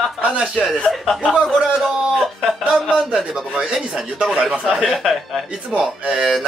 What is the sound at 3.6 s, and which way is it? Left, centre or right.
Speech, right.